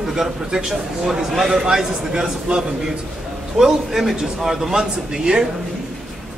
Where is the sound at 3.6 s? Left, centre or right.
Centre.